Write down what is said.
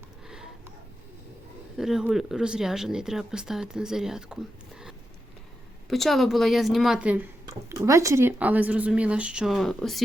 Розряджений, треба поставити на зарядку. Почала була я знімати ввечері, але зрозуміла, що